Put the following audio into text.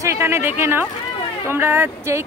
এখানে দেখে নাও তোমরা যেই।